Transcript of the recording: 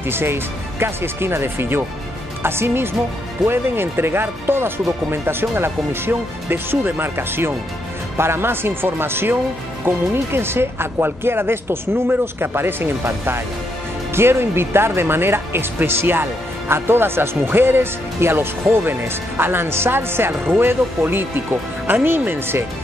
26, casi esquina de Filló. Asimismo, pueden entregar toda su documentación a la comisión de su demarcación. Para más información, comuníquense a cualquiera de estos números que aparecen en pantalla. Quiero invitar de manera especial a todas las mujeres y a los jóvenes a lanzarse al ruedo político. Anímense.